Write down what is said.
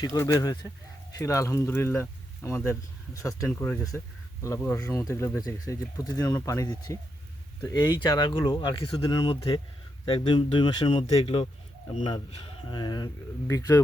শিকড় বের হয়েছে, সেগুলো আলহামদুলিল্লাহ আমাদের সাস্টেন করে গেছে। আল্লাহ পাকের অশেষ রহমতে এগুলো বেঁচে গেছে। এই যে প্রতিদিন আমরা পানি দিচ্ছি, তো এই চারাগুলো আর কিছুদিনের মধ্যে, 1-2 মাসের মধ্যে এগুলো আপনার বিক্রয়।